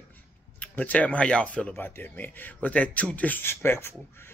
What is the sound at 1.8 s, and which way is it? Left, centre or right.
Speech, left.